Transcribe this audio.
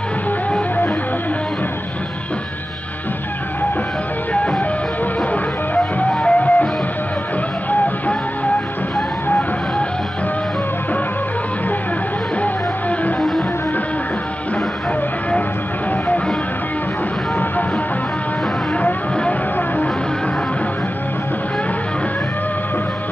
(no speech)